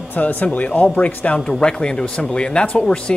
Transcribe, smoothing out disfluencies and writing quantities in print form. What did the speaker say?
to assembly. It all breaks down directly into assembly, and that's what we're seeing.